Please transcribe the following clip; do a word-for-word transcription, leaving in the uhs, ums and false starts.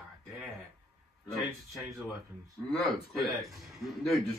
Damn. No. Change, change the weapons. No, it's quick. X. No, just.